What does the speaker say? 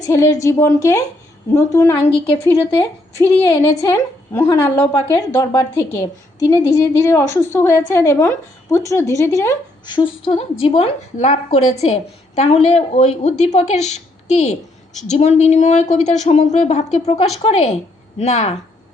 ছেলের জীবনকে নতুন আঙ্গিকে ফিরিয়ে এনেছেন মহান আল্লাহ পাকের দরবার থেকে। তিনি ধীরে ধীরে অসুস্থ হয়েছেন এবং পুত্র ধীরে ধীরে সুস্থ জীবন লাভ করেছে। তাহলে ওই উদ্দীপকের কি জীবন বিনিময় কবিতার সমগ্র ভাবকে প্রকাশ করে না?